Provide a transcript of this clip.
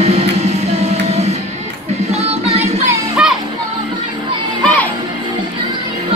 Go my way, hey! Go my way, hey!